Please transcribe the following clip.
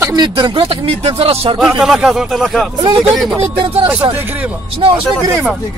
عطيك 100 درهم، قول عطيك 100 درهم ترى الشهر. أعطي la carte، أعطي la carte. لا لا، قول عطيك 100 درهم ترى الشهر. كريمة. شنو كريمة؟